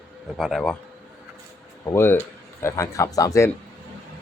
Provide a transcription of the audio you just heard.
สายพานอะไรวะ power สายพานขับ3เส้น